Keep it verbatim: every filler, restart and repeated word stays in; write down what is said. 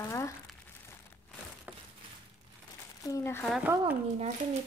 นี่นะคะ แล้วก็กล่องนี้นะจะมี